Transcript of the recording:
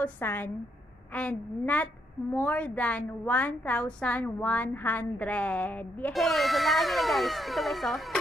And not more than 1,100. Yay! Hulaan nyo na guys. Ito guys, oh.